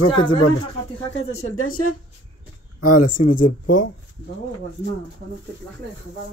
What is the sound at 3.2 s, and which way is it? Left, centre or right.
Speech, left.